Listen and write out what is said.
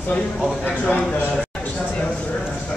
So actually the.